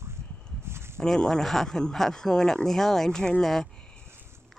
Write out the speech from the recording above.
I didn't want to huff and puff going up the hill. I turned the